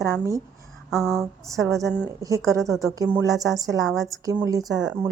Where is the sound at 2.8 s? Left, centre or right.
Centre.